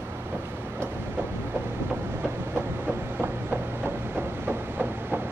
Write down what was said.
(no speech)